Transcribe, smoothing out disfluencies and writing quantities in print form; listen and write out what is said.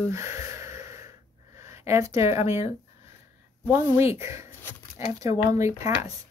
After, I mean, 1 week, after 1 week pass.